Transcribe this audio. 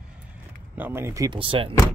Not many people sitting.